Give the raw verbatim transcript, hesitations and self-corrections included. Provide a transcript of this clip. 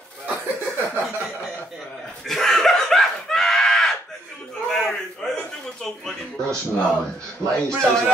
That shit was hilarious. Right? That shit was so funny, bro. Trust me on this. Lanes takes.